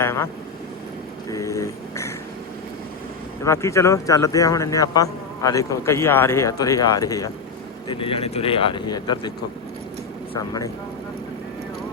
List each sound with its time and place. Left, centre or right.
0.0 s vehicle: centre
1.3 s speech: centre
3.4 s speech: centre
10.3 s speech: centre